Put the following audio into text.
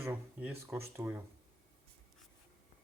І скуштую.